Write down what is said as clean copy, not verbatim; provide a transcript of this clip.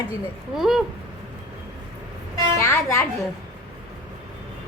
ராஜின்னு. யார் ராஜி?